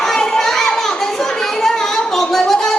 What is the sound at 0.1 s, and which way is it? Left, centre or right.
Children playing, centre.